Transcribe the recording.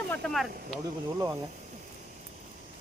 மொத்தமாக இருக்கு. அப்படியே கொஞ்சம் உள்ள வாங்க.